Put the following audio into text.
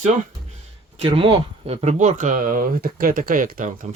Все. Кермо, приборка така, як там.